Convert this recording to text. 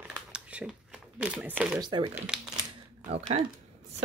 I should use my scissors. There we go. Okay.